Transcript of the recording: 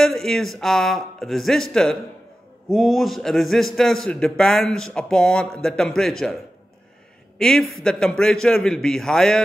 Is a resistor whose resistance depends upon the temperature. If the temperature will be higher,